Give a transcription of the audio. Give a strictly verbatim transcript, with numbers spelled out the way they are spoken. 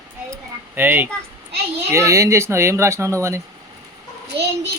ఏయ్, ఏ- ఏం చేసినావు? ఏం రాసినావు నువ్వు అని? ఏంది?